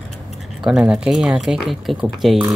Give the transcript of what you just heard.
Con này là cái cục chì.